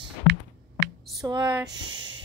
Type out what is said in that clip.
Slash.